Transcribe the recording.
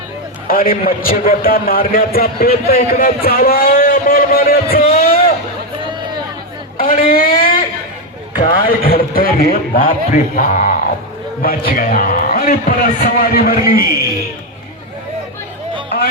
आणि मच्छी गोटा मारण्याचा प्रयत्न इकडे चालू आहे अमोल मानेचा. आणि काय घडतंय रे? बाप रे बाप, बच गया. आणि परत सवारी भरली.